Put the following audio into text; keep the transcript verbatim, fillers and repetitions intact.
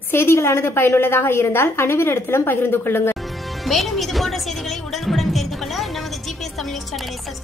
செய்திகளானது பயனுள்ளதாக இருந்தால் அனைவரிடத்திலும் பகிர்ந்து கொள்ளுங்கள். மேலும் இதுபோன்ற செய்திகளை உடனுக்குடன் தெரிந்து கொள்ள நமது ஜிபிஎஸ் தமிழ் நியூஸ் சேனலை.